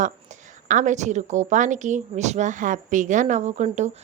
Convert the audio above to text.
ఆమె చిరు కోపానికి విశ్వ హ్యాపీగా నవ్వుకుంటూ.